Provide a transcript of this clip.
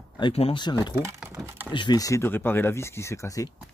Avec mon ancien rétro, je vais essayer de réparer la vis qui s'est cassée.